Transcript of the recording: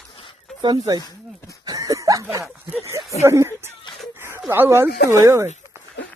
સનસાઇટ આવું હાલતું હોય ભાઈ.